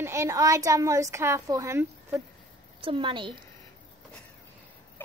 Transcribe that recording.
And I done Mo's car for him for some money.